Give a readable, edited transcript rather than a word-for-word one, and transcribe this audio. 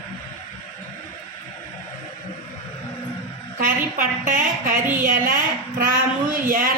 கறிப்பட்டை, கறி இலை, கிராம்பு,